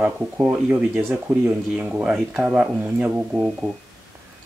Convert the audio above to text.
Kuko iyo bigeze kuri iyo ngingo ahita aba umunyabugugu.